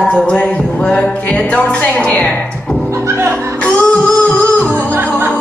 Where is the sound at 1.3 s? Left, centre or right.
Left.